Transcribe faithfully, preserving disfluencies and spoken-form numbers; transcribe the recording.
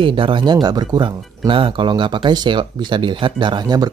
Darahnya nggak berkurang. Nah, kalau nggak pakai shield, bisa dilihat darahnya berkurang.